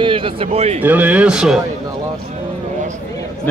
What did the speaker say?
Ili Eso.